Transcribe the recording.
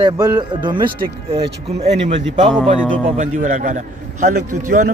بل ډومیسټک چې کوم انیمل دی، په هغه باندې دوی پابندي ولګاله، خلک توتیان.